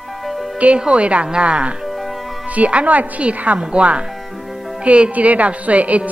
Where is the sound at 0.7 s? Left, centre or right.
Right.